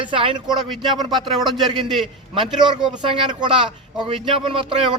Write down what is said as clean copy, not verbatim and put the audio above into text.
ఆయనకు కూడా ఒక విజ్ఞాపన పత్రం ఇవ్వడం జరిగింది. మంత్రివర్గ ఉపసంఘానికి కూడా ఒక విజ్ఞాపన పత్రం ఇవ్వడం.